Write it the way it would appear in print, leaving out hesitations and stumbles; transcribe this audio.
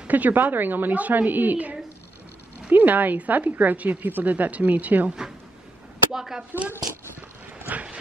Because you're bothering him when he's trying to eat. Be nice. I'd be grouchy if people did that to me too. Walk up to him.